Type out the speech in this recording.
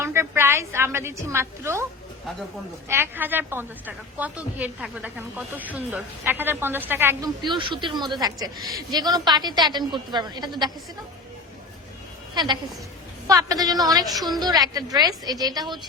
Counter price আমরা দিচ্ছি মাত্র 1050। 1050 টাকা। কত ঘের থাকবে দেখেন, কত সুন্দর। 1050 টাকা, একদম পিওর সুতির মধ্যে থাকছে। যে কোনো পার্টিতে অ্যাটেন্ড করতে পারবেন। এটা তো দেখাচ্ছি না? হ্যাঁ, দেখাচ্ছি। তো আপনাদের জন্য অনেক সুন্দর একটা ড্রেস, এই যে এটা হচ্ছে।